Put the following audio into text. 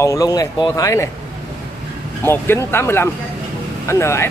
Còn luôn nè, bo Thái nè, 1985 NF.